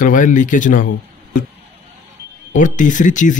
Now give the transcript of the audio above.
करवाए लीकेज ना हो। और तीसरी चीज़।